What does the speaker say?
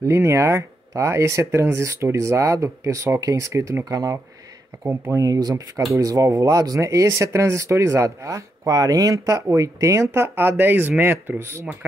Linear, tá? Esse é transistorizado. Pessoal que é inscrito no canal acompanha aí os amplificadores valvulados, né? Esse é transistorizado, tá? 40, 80 a 10 metros. Uma